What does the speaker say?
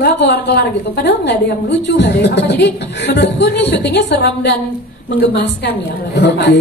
Nggak kelar-kelar gitu. Padahal nggak ada yang lucu, nggak ada yang apa. Jadi menurutku ini syutingnya seram dan menggemaskan ya. Oke.